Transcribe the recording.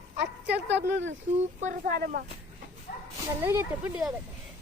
അച്ഛൻ തന്നത് സൂപ്പർ സാധനമാ. നല്ലൊരു ഗെറ്റപ്പ് ഉണ്ട് കാണാൻ.